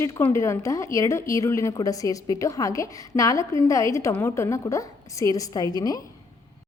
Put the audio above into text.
ಇಟ್ಕೊಂಡಿರೋಂತಹ 2 ಈರುಳ್ಳಿನೂ ಕೂಡ ಸೇರಿಸ್ಬಿಟ್ಟು ಹಾಗೆ 4ರಿಂದ 5 ಟೊಮೊಟೊನ ಕೂಡ ಸೇರಿಸ್ತಾ ಇದ್ದೀನಿ.